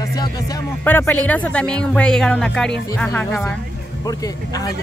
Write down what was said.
Que seamos. Pero peligroso también puede llegar a una caries. Sí, ajá, cabal. Porque, ay,